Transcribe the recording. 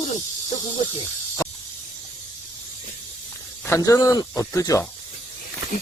더 굵었지. 탄저는 어떠죠?